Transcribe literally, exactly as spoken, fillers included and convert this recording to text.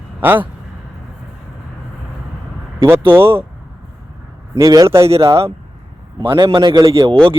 ಆ ಇವತ್ತು ನೀವು ಹೇಳ್ತಾ ಇದ್ದೀರಾ ಮನೆ ಮನೆಗಳಿಗೆ ಹೋಗಿ.